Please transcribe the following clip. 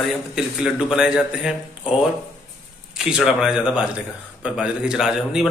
यहाँ पे तिल के लड्डू बनाए जाते हैं और खीचड़ा बनाया जाता है बाजरे का, पर बाजरे का खीचड़ा आज हम नहीं।